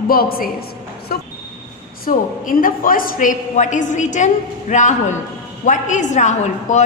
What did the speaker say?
Boxes. So in the first strip, what is written? Rahul. What is Rahul?